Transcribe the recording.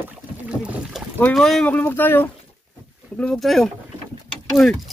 Uy, uy, maglubog tayo. Maglubog tayo. Uy.